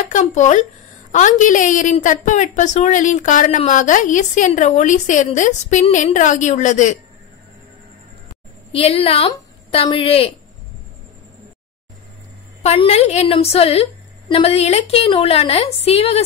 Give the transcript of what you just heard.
வழக்கம் போல் ஆங்கிலேயரின் தட்பவெட்ப சூழலின் காரணமாக இஸ் என்ற ஒலி சேர்ந்து ஸ்பின் என்றாகியுள்ளது. எல்லாம் தமிழே. பண்ணல் என்னும் சொல் நமது இலக்கிய நூலான சீவக